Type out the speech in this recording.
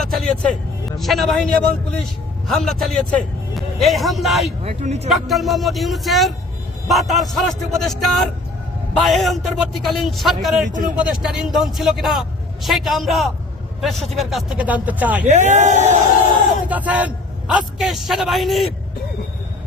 চালিয়েছে, সেনাবাহিনী এবং পুলিশ হামলা চালিয়েছে। এই হামলায় ডক্টর মোহাম্মদ ইউনূসের বা তার স্বরাষ্ট্র উপদেষ্টার বা এই অন্তর্বর্তীকালীন সরকারের কোন উপদেষ্টার ইন্ধন ছিল কিনা, সেটা আমরা প্রেস সচিবের কাছ থেকে জানতে চাই। আছেন আজকে সেনাবাহিনী।